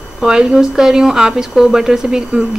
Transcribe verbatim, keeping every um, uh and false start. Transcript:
Oil use कर रही हूँ। आप इसको बटर से भी।